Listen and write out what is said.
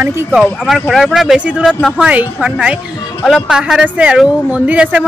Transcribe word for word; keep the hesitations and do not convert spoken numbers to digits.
মানে কি কওঁ, আমাৰ ঘৰৰ পৰা বেছি দূৰত নহয় এইখন ঠাই, অলপ পাহাৰ আছে আৰু মন্দিৰ আছে।